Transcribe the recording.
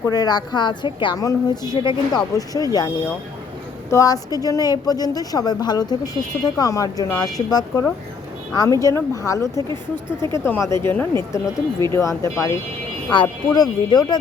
করে রাখা আছে, কেমন হয়েছে সেটা কিন্তু অবশ্যই জানিও। তো আজকের জন্য এ পর্যন্ত, সবাই ভালো থেকো, সুস্থ থেকো, আমার জন্য আশীর্বাদ করো, আমি যেন ভালো থেকে সুস্থ থেকে তোমাদের জন্য নিত্য নতুন ভিডিও আনতে পারি। আর পুরো ভিডিওটা।